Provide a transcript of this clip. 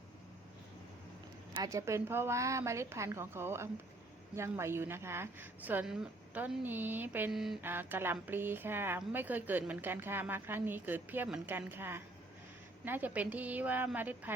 อาจจะเป็นเพราะว่าเมล็ดพันธุ์ของเขา ยังใหม่อยู่นะคะ ส่วนต้นนี้เป็นกะหล่ำปลีค่ะ ไม่เคยเกิดเหมือนกันค่ะ มาครั้งนี้เกิดเพียบเหมือนกันค่ะ น่าจะเป็นที่ว่าเมล็ดพันธุ์